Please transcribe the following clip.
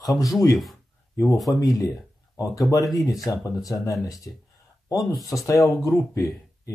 Хамжуев, его фамилия, он кабардинец сам по национальности, он состоял в группе.